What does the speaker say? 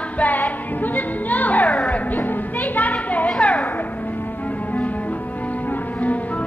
Bad. Goodness, no. Terrible. You can say that again. Terrible.